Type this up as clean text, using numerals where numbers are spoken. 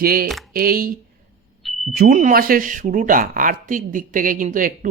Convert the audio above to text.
যে এই জুন মাসের শুরুটা আর্থিক দিক থেকে কিন্তু একটু